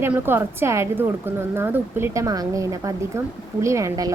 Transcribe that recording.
നമ്മൾ കുറച്ച് ആഡ് ചെയ്ത് കൊടുക്കുന്നു. ഒന്നാമത് ഉപ്പിലിട്ട മാങ്ങയാണ്, അപ്പോൾ അധികം പുളി വേണ്ടല്ലോ.